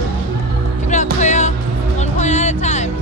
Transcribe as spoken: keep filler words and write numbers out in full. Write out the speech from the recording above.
Keep it up, Cleo. One point at a time.